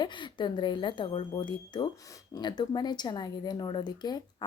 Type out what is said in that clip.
ತೊಂದರೆ ಇಲ್ಲ, ತಗೊಳ್ಬೋದಿತ್ತು. ತುಂಬಾ ಚೆನ್ನಾಗಿದೆ ನೋಡೋದಕ್ಕೆ.